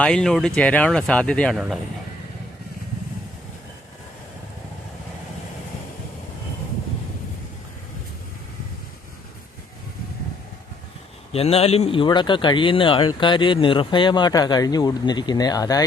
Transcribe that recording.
കായലിനോട് ചേരാനുള്ള സാധ്യതയാണുള്ളത്. എന്നാലും ഇവിടൊക്കെ കഴിയുന്ന ആൾക്കാർ നിർഭയമായിട്ടാണ് കഴിഞ്ഞു കൂടുന്നിരിക്കുന്നത്. അതായത്.